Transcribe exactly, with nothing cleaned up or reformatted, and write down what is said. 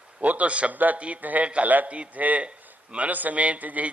वो तो शब्दातीत है, कालातीत है। मन समेत जही।